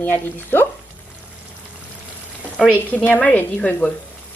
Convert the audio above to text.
দি দিছোঁ আৰু এইখিনি আমাৰ ৰেডি হৈ গ'ল।